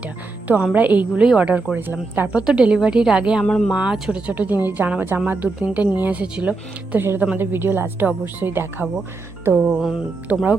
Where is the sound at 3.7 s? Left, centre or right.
Centre.